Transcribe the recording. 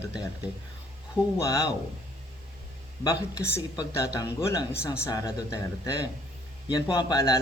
Duterte. Wow! Bakit kasi ipagtatanggol ang isang Sara Duterte? Yan po ang paalala.